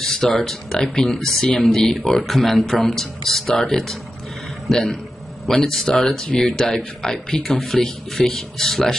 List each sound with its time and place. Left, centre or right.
0.2 s speech: centre